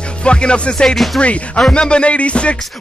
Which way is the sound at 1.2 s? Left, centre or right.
Left.